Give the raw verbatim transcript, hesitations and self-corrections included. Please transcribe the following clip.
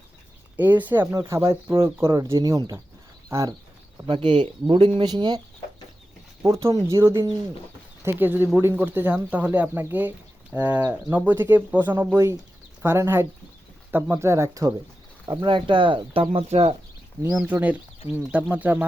এই হচ্ছে আপনার খাবার প্রয়োগ করার যে নিয়মটা। আর আপনাকে ব্রুডিং মেশিনে প্রথম জিরো দিন থেকে যদি ব্রুডিং করতে চান তাহলে আপনাকে নব্বই থেকে পঁচানব্বই ফারেনহাইট তাপমাত্রায় রাখতে হবে। আপনার একটা তাপমাত্রা নিয়ন্ত্রণের তাপমাত্রা।